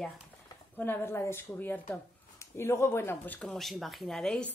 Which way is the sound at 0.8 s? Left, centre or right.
Left.